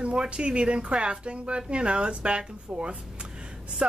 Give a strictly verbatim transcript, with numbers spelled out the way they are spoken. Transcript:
More T V than crafting, but you know, it's back and forth. So.